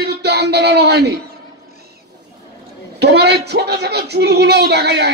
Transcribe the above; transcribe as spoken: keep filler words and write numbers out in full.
বিরুদ্ধে আন্দোলন হয়নি। তোমার এই ছোট ছোট চুলগুলোও দেখা যায়।